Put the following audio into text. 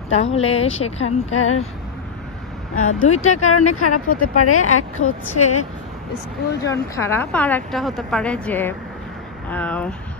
তাহলে সেখানকার দুইটা কারণে খারাপ হতে পারে। এক হচ্ছে স্কুল জোন খারাপ, আর একটা হতে পারে যে